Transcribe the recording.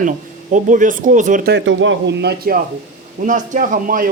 Обов'язково звертайте увагу на тягу. У нас тяга має.